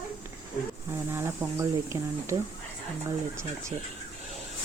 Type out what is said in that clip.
அதனால் பொங்கல் வைக்கணுன்ட்டு பொங்கல் வச்சாச்சு.